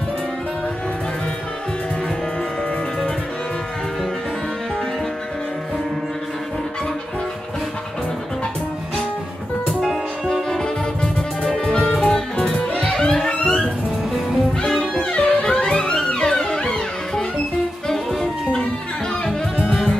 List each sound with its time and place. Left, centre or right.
10.2 s music: centre
12.7 s music: centre
14.7 s music: left
19.5 s music: left